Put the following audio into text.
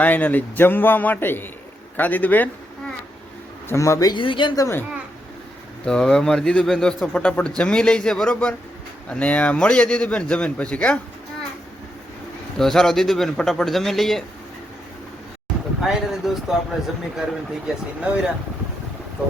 Finally જમવા માટે કા દીદુબેન? જમવા બેસી દીધું ક્યાં તમે? તો હવે અમારે દીદુબેન દોસ્તો ફટાફટ જમી લે છે, બરોબર? અને મળીએ દીદુબેન જમીન પછી કા. તો ચાલો દીદુબેન, ફટાફટ જમી લઈએ. તો ફાઇનલી દોસ્તો, આપણે જમી કરવીને થઈ ગયા છે નવરા. તો.